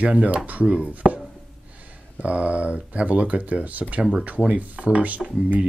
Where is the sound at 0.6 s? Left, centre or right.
Right.